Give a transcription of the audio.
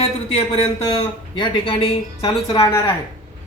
तृतीयेपर्यंत या ठिकाणी चालूच राहणार आहे.